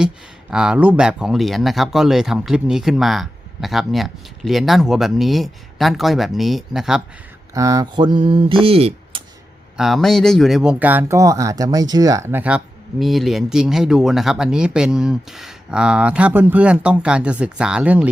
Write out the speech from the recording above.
รูปแบบของเหรียญนะครับ ก็เลยทำคลิปนี้ขึ้นมานะครับเนี่ยเหรียญด้านหัวแบบนี้ ด้านก้อยแบบนี้นะครับ คนที่ ไม่ได้อยู่ในวงการก็อาจจะไม่เชื่อนะครับ มีเหรียญจริงให้ดูนะครับ อันนี้เป็น ถ้าเพื่อนๆต้องการจะศึกษาเรื่องเหรียญ